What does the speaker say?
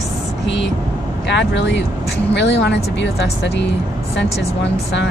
God really, really wanted to be with us, that he sent his one son.